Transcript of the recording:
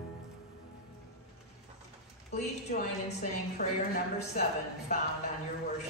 Please join in saying prayer number 7 found on your worship.